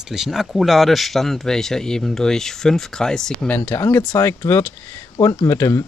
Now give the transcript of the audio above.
Akkuladestand, welcher eben durch 5 Kreissegmente angezeigt wird, und mit dem